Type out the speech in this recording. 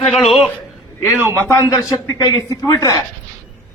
ಏನು ಮತಾಂತರ ಶಕ್ತಿ ಕೈಗೆ ಸಿಕ್ಕಿಬಿಟ್ರೆ.